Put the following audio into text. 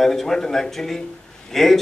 Management and actually gauge.